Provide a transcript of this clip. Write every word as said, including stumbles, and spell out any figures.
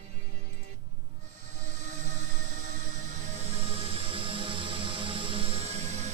(no speech)